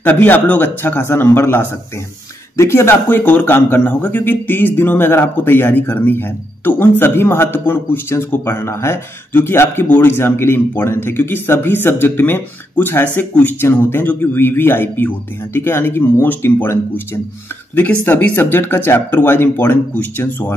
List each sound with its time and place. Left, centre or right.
0.0 s a man's voice: left